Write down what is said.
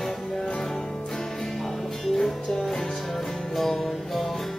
งาม พาหัวใจฉันลอยล่อง